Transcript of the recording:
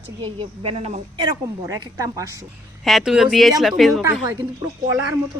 গিয়ে banana mango এরকম বড়, এক একটা আম 500। হ্যাঁ, তুমি তো দিয়েছিলে ফেসবুকে। হয় কিন্তু পুরো কলার মতো।